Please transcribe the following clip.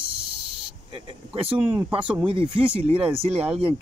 Es un paso muy difícil ir a decirle a alguien.